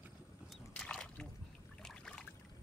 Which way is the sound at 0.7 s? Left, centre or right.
Centre.